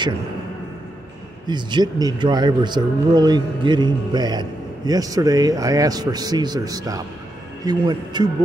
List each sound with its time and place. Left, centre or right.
1.5 s speech: centre